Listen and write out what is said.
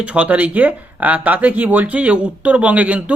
6 তারিখে, তাতে কি বলছে যে উত্তরবঙ্গে কিন্তু